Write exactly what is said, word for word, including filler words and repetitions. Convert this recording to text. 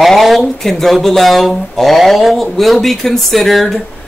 All can go below. All will be considered.